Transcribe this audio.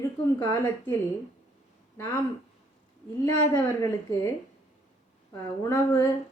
இருக்கும் காலத்தில் நாம் இல்லாதவர்களுக்கு உணவு.